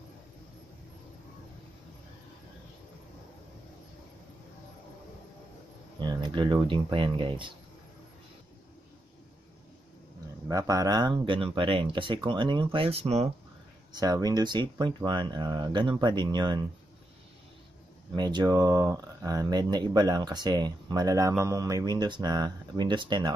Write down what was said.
Yan, naglo-loading pa yan guys. Diba? Parang ganun pa rin. Kasi kung ano yung files mo sa Windows 8.1, ganun pa din yun. Medyo na iba lang kasi malalaman mong may Windows 10 na.